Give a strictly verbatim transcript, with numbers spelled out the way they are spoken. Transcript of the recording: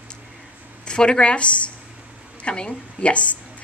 Photographs coming, yes.